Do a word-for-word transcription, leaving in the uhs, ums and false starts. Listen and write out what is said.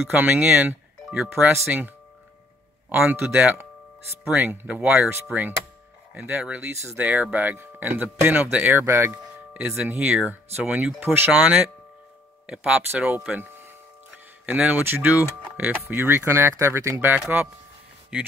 Coming in, you're pressing onto that spring, the wire spring, and that releases the airbag. And the pin of the airbag is in here, so when you push on it, it pops it open. And then what you do, if you reconnect everything back up, you